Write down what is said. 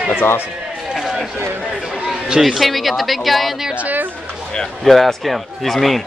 That's awesome. Cheese. Can we get the big guy in there too? Yeah. You got to ask him. He's mean.